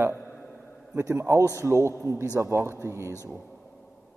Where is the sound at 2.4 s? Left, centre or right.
Right.